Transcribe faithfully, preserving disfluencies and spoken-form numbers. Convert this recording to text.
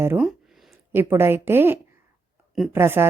ఇప్పుడైతే ప్రసాద్.